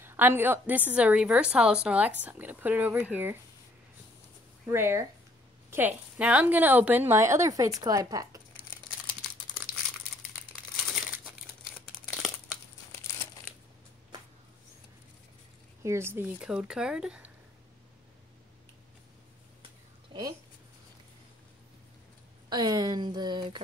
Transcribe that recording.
This is a reverse holo Snorlax. I'm going to put it over here. Rare. Okay, now I'm going to open my other Fates Collide pack. Here's the code card. Okay. And the card.